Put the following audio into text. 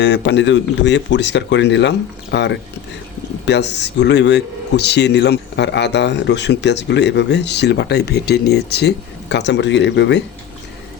পানিতে ধুয়ে পরিষ্কার করে নিলাম। আর পেঁয়াজগুলো এভাবে কুচিয়ে নিলাম। আর আদা রসুন পেঁয়াজগুলো এভাবে শিলবাটায় ভেটে নিয়েছি। কাঁচামরিচগুলো এভাবে।